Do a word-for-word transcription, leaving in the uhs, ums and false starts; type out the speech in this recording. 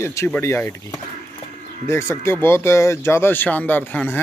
अच्छी बड़ी हाइट की देख सकते हो, बहुत ज़्यादा शानदार थन है।